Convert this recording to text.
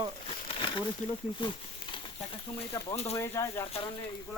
করেছিল, কিন্তু একটা সময় এটা বন্ধ হয়ে যায়, যার কারণে এগুলো।